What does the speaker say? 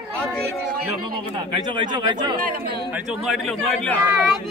ഇല്ല, ഒന്നും നോക്കണ്ട. കഴിച്ചോ കഴിച്ചോ കഴിച്ചോ കഴിച്ചോ. ഒന്നും ആയിട്ടില്ല, ഒന്നും ആയിട്ടില്ല.